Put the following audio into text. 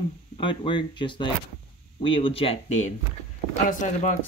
Artwork just like Wheeljack did. On the side of the box,